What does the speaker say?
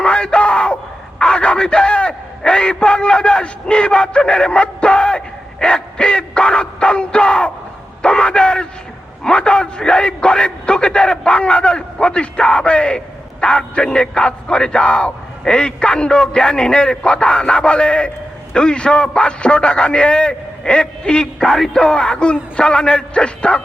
সময় দাও। আগামীতে এই বাংলাদেশ নির্বাচনের মধ্যে একটি গণতন্ত্র তোমাদের মতো এই গরিব দুঃখীদের বাংলাদেশ প্রতিষ্ঠা হবে, তার জন্য কাজ করে যাও। এই কাণ্ড জ্ঞানহীনের কথা না বলে 200-500 টাকা নিয়ে একটি গাড়িতে আগুন চালানোর চেষ্টা।